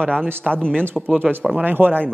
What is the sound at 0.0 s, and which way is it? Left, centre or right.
Speech, left.